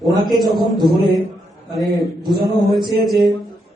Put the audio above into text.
ওনাকে যখন ধরে মানে বোঝানো হয়েছে যে।